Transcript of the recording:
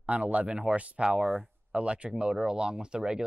An 11 horsepower electric motor along with the regular.